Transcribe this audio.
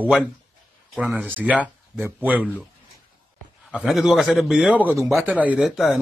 Jugar con la necesidad del pueblo. Al final te tuve que hacer el video porque tumbaste la directa de